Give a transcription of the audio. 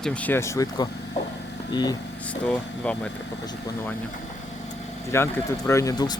Потім ще швидко і 102 метри покажу планування. Ділянки тут в районі.